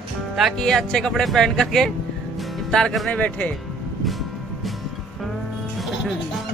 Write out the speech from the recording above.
ताकि ये अच्छे कपड़े पहन करके इफ्तार करने बैठे।